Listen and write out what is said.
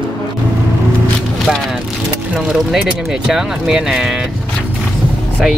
បាទនៅក្នុងរូបនេះដូចខ្ញុំនិយាយចឹងអត់មានអាស្អី។